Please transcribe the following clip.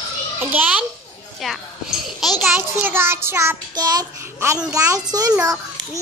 Again? Yeah. Hey guys, we got Shopkins, and guys, you know, we